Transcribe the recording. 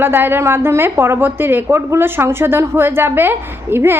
দায়েরের মাধ্যমে পরবর্তী রেকর্ডগুলো সংশোধন হয়ে যাবে। ইভেন।